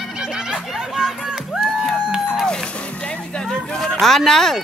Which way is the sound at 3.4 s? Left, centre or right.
Centre.